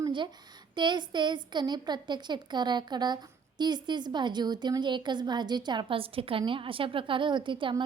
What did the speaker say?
म्हणजे तेच तेच कणी प्रत्येक शेतकऱ्याकडं तीच तीच भाजी होती, म्हणजे एकच भाजी 4-5 ठिकाणी अशा प्रकारे होती. त्यामुळे.